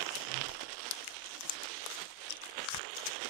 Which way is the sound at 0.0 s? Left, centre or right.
Right.